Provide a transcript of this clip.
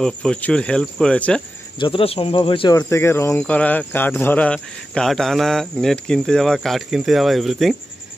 ও প্রচুর হেল্প করেছে, যতটা সম্ভব হয়েছে ওর থেকে রং করা, কাঠ ধরা, কাঠ আনা, নেট কিনতে যাওয়া, কাঠ কিনতে যাওয়া, এভরিথিং।